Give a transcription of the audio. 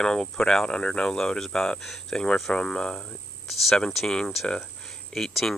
Will put out under no load is about anywhere from 17 to 18.